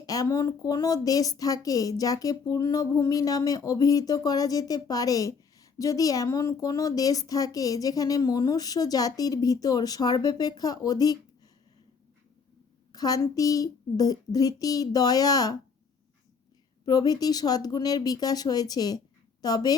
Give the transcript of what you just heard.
এমন কোনো দেশ থাকে যাকে পূর্ণভূমি নামে অভিহিত করা যেতে পারে, যদি এমন কোনো দেশ থাকে যেখানে মনুষ্য জাতির ভিতর সর্বাপেক্ষা অধিক ক্ষান্তি, ধৃতি, দয়া প্রভৃতি সদ্গুণের বিকাশ হয়েছে, তবে।